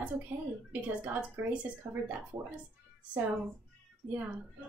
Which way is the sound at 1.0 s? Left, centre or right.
Right.